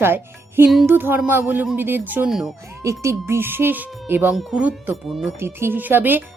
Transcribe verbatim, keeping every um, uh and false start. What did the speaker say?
হিন্দু ধর্মাবলম্বীদের জন্য একটি বিশেষ এবং গুরুত্বপূর্ণ তিথি হিসাবে।